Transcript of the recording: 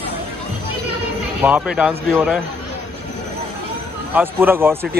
वहाँ पे डांस भी हो रहा है। आज पूरा गौर सिटी।